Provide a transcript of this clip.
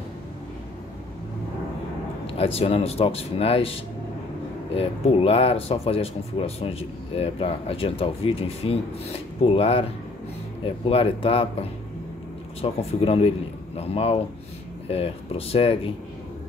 Adicionando os toques finais, pular, só fazer as configurações para adiantar o vídeo, enfim, pular etapa, só configurando ele normal, prossegue.